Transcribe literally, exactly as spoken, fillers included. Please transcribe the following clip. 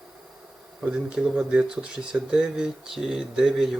один кіловат дев'ятсот шістдесят дев'ять, дев'ять.